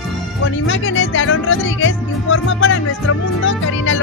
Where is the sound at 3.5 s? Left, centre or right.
Left.